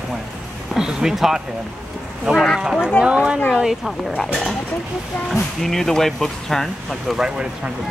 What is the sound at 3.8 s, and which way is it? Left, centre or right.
Speech, centre.